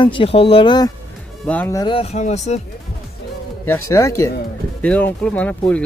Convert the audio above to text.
Чехол lari, barlari hammasi yaxshi aka. Bemalol qilib mana.